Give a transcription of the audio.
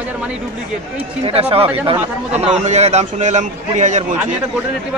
হাজার মানে ডুপ্লিকেট, এই চিন্তা ভাবনাটা যেন মাথার মধ্যে আমরা অন্য জায়গায় দাম শুনে এলাম 20,000 বলছি। আমি একটা গোল্ডেন রিট্রিভার।